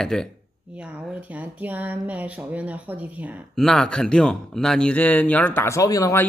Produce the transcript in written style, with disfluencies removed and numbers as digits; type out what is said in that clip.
哎，对。哎呀，我的天，点买烧饼得好几天。那肯定，那你要是打烧饼的话。